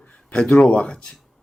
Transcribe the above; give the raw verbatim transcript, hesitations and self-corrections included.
베드로와 같이.